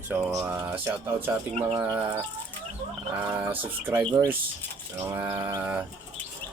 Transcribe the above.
So, shout out sa ating mga subscribers, mga.